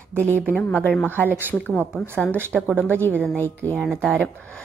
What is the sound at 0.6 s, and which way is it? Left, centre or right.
A woman's voice, left.